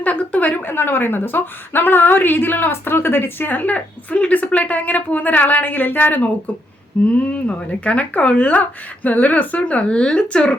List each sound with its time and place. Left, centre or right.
0.0 s a woman's voice: left